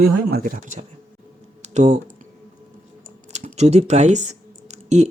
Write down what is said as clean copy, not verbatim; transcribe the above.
হয়, মার্কেট আপে যাবে। তো যদি প্রাইস